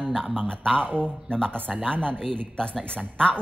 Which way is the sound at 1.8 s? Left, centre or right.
Right.